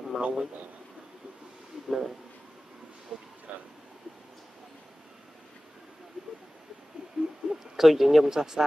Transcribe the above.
ម៉ោងវិញហ្នឹងហើយឃើញញឹមស្រស់ស្រាយ។